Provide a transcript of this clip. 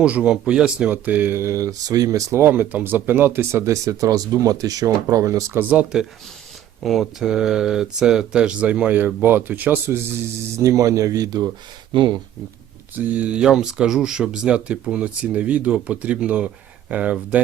Можу вам пояснювати своїми словами, там запинатися 10 разів, думати, що вам правильно сказати. От, це теж займає багато часу знімання відео. Ну, я вам скажу, щоб зняти повноцінне відео, потрібно в день.